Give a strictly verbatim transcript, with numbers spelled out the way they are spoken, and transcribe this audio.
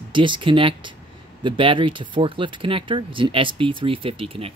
Disconnect the battery to forklift connector. It's an S B three fifty connector.